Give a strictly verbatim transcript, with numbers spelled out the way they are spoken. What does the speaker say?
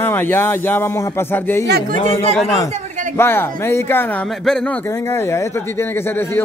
Ya, ya vamos a pasar de ahí. No, no comas. Vaya, mexicana. Me, espere, no, que venga ella. Esto sí tiene que ser decidido.